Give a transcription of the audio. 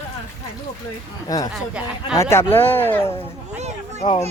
ถ่ายรูปเลย สดๆ เลย จับเลย ก็